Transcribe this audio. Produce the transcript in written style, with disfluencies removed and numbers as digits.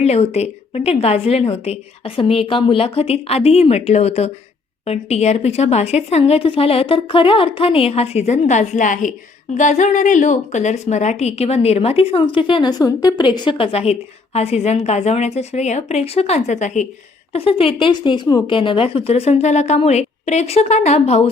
होते, पण ते गाजले नव्हते, असं मी एका मुलाखतीत आधीही म्हटलं होतं. पण TRPच्या भाषेत सांगायचं झालं तर खऱ्या अर्थाने हा सीझन गाजला आहे. गाजवणारे लोक कलर्स मराठी किंवा निर्माती संस्थेचे नसून ते प्रेक्षकच आहेत. हा सीझन गाजवण्याचं श्रेय प्रेक्षकांचंच आहे. तसंच रितेश देशमुख या नव्या सूत्रसंचालकामुळे प्रेक्षकांना भाऊ.